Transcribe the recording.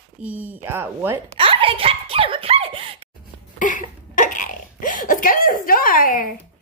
What? Okay, cut the camera, cut it! Okay, let's go to the store.